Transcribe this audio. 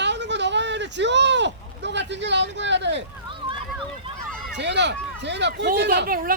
나오는 거 너가 해야 돼. 지호! 너가 튕겨 나오는 거 해야 돼. 재현아, 재현아, 골대다. 서우도 한발 올라.